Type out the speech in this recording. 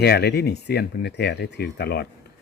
ท้เลยที่นี่เซียนเพิ่นแท้ได้ถือตลอด